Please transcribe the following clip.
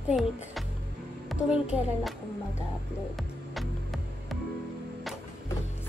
Think tuwing kailan ako mag-upload.